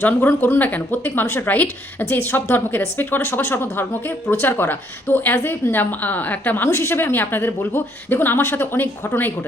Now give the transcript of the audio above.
জন্মগ্রহণ করুন না কেন, প্রত্যেক মানুষের রাইট যে সব ধর্মকে রেসপেক্ট করা, সবার সর্ব ধর্মকে প্রচার করা। তো অ্যাজ এ একটা মানুষ হিসেবে আমি আপনাদের বলবো, দেখুন আমার সাথে অনেক ঘটনাই ঘটেছে।